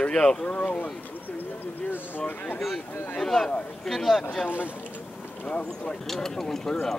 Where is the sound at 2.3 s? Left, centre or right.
Left.